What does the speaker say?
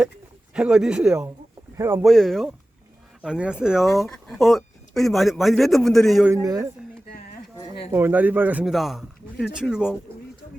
핵 어디 있어요? 핵 안 보여요? 안녕하세요. 어디 많이, 많이 뵀던 분들이 여기 있네. 날이 밝았습니다. 일출봉.